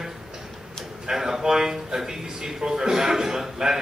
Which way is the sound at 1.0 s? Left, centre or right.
Centre.